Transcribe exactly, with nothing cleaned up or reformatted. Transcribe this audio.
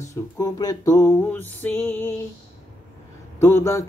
Completou o sim. Toda.